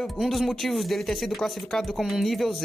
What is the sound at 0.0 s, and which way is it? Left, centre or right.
Speech, centre.